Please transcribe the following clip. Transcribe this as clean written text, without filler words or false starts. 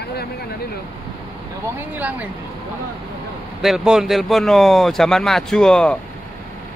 Ya wonge ngilang ning ndi? Telepon, telepon no, zaman maju kok.